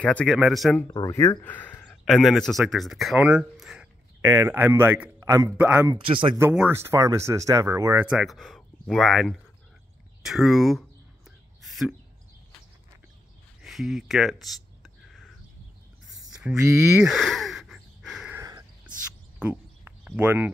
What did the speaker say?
Cats that get medicine are over here. And then it's just like there's the counter. And I'm like, I'm just like the worst pharmacist ever, where it's like 1, 2, 3. He gets 3. Scoop 1,